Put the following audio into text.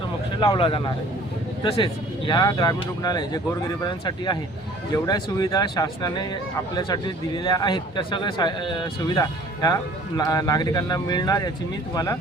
समक्ष लावला जाणार आहे. तसेच ह्या ग्रामीण रुग्णालय जे गोरगरिबांसाठी आहे, जेवढ्या सुविधा शासनाने आपल्यासाठी दिलेल्या आहेत त्या सगळ्या सुविधा ह्या नागरिकांना मिळणार याची मी तुम्हाला.